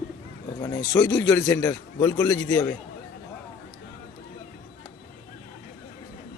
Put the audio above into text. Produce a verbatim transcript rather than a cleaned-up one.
ওখানে শহীদুল জরি সেন্টার গোল করলে জিতে যাবে।